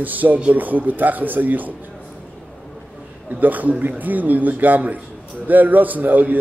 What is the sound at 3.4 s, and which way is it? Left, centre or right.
A man's voice, right.